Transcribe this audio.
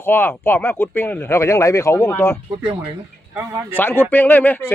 คอพ่อมากุดเป้งเลยเราก็ยังไหลไปเขาวงต่อ กุดเปียงหมดเลย สารกุดเป้งเลยไหม